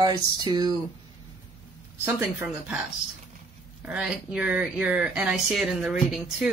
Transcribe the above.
To something from the past. All right, and I see it in the reading too.